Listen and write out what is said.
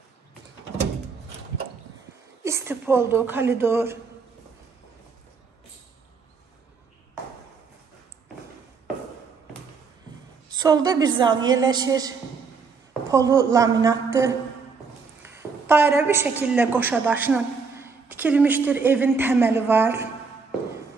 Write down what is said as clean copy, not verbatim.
İstipoldur, koridor. Solda bir zal yerləşir. Polu laminatdır. Dairəvi şəkillə qoşa daşla tikilmişdir. Evin təməli var.